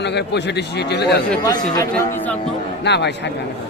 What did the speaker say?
মনে করেন 65 66 হলে দেওয়া যাবে। 65 66। না ভাই, 60 ভাঙে।